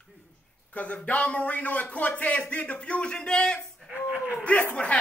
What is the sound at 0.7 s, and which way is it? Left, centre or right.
A man's voice, left.